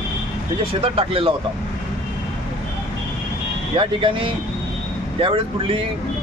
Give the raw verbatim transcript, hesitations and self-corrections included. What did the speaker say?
त्यांच्या शेतात टाकलेला होता. या ठिकाणी त्यावेळेस कुठली.